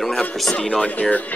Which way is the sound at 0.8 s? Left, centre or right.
Left.